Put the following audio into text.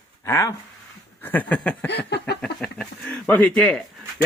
เอา ว่าพี่เจ้